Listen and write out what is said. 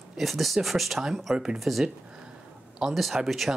If this is your first time or repeat visit on this hybrid channel,